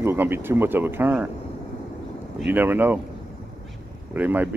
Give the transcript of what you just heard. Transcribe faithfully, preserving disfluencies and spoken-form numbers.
It was gonna be too much of a current, but you never know where they might be.